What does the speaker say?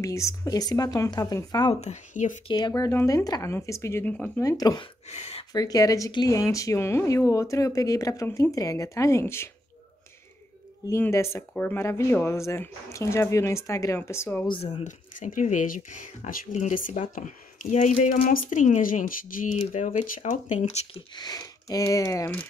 Hibisco. Esse batom tava em falta e eu fiquei aguardando entrar. Não fiz pedido enquanto não entrou. Porque era de cliente um e o outro eu peguei pra pronta entrega, tá, gente? Linda essa cor, maravilhosa. Quem já viu no Instagram o pessoal usando, sempre vejo. Acho lindo esse batom. E aí veio a amostrinha, gente, de Velvet Authentic.